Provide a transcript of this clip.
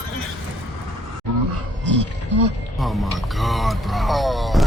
Oh my God, bro.